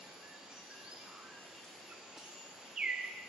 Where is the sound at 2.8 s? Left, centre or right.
Right.